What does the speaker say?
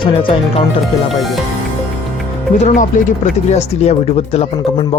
याचा एन्काउंटर केला पाहिजे. मित्रांनो, आपली काही प्रतिक्रिया असतील या व्हिडिओबद्दल आपण कमेंट बॉक्स.